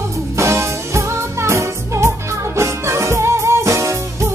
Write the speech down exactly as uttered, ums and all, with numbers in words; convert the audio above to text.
Kontaktu smug Augustus.